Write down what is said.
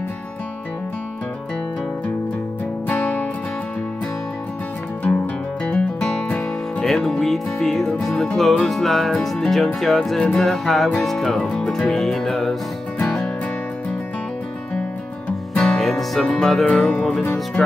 And the wheat fields and the clotheslines and the junkyards and the highways come between us. And some other woman's cry.